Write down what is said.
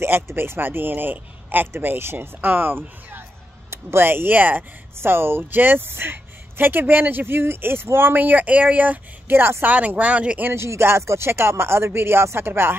It activates my DNA activations. But yeah, so just take advantage if it's warm in your area, get outside and ground your energy. You guys go check out my other video. I was talking about